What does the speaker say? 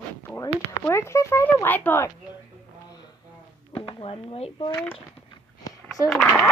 Whiteboard? Where can I find a whiteboard? One whiteboard. So.